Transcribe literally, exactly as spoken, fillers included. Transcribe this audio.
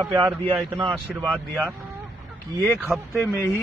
प्यार दिया, इतना आशीर्वाद दिया कि एक हफ्ते में ही।